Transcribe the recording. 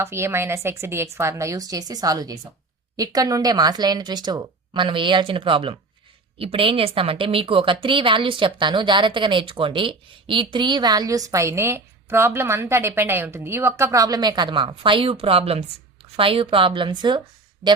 Of a minus x dx formula use చేసి solve చేసాం. ఇక్కడ నుండే మా అసలైన ట్విస్ట్ మనం వేయాల్సిన ప్రాబ్లం. ఇప్పుడు ఏం చేస్తామంటే, మీకు ఒక త్రీ వాల్యూస్ చెప్తాను, జాగ్రత్తగా నేర్చుకోండి. ఈ త్రీ వాల్యూస్ పైనే ప్రాబ్లం అంతా డిపెండ్ అయి ఉంటుంది. ఈ ఒక్క ప్రాబ్లమే కాదమ్మా, five problems.